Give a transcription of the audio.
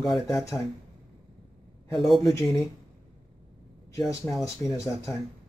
Got it that time. Hello, Blue Genie. Just Malaspinas that time.